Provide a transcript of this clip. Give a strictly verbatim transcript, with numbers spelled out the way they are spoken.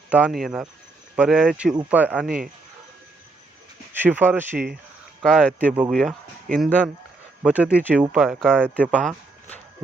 ताण येणार. पर्यायाचे उपाय आणि शिफारशी काय आहेत ते बघूया. इंधन बचतीचे उपाय काय आहेत ते पहा.